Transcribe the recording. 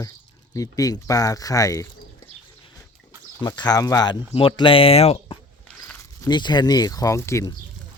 มีปิ้งปลา ไข่ มะขามหวาน หมดแล้ว มีแค่นี้ของกิน